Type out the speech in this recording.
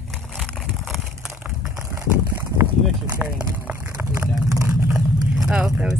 You actually carrying that one. Oh, that was.